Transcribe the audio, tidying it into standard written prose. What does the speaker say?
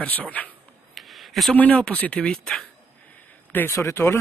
Personas. Eso es muy neopositivista, sobre todo los